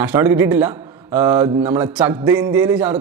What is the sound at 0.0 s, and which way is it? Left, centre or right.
A man's voice, centre.